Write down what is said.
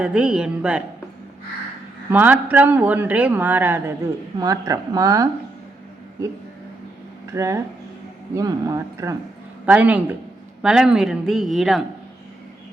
என்பர். மாற்றம் ஒன்றே மாறாதது. மாற்றம், மா இற்ற இம், மாற்றம். 15. வலமிருந்து இடம்.